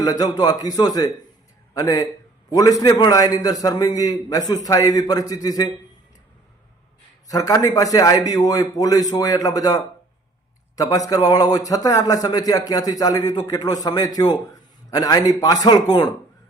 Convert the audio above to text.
લજવતો આ કિસ્સો છે અને પોલીસને પણ આની અંદર શર્મિંદગી મહેસૂસ થાય એવી પરિસ્થિતિ છે. સરકારની પાસે આઈબી હોય, પોલીસ હોય, એટલા બધા તપાસ કરવાવાળા હોય, છતાં આટલા સમયથી આ ક્યાંથી ચાલી રહ્યું હતું, કેટલો સમય થયો અને આની પાછળ કોણ?